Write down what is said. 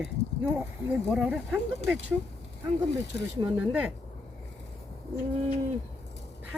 이걸 뭐라 그래? 황금배추? 황금배추를 심었는데,